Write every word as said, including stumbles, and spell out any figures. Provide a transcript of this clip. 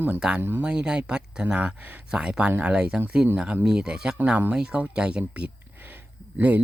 เหมือนกันไม่ได้พัฒนาสายพันธุ์อะไรทั้งสิ้นนะครับ มีแต่ชักนำให้เข้าใจกันผิด เ